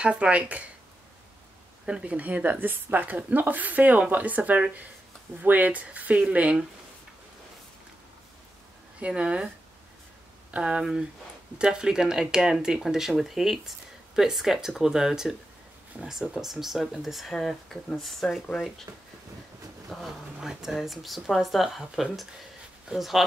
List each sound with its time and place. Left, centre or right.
0.0 s speech: right
2.0 s a woman's voice: right
9.0 s speech: right
10.5 s speech: right; by 18.4 s centre
19.9 s speech: centre